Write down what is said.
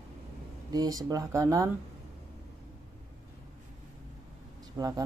Di sebelah kanan.